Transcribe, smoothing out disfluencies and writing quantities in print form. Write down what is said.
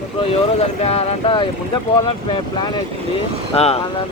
ఎవరో చనిపోయారంట, ముందే పోవాలని ప్లాన్ వేసింది.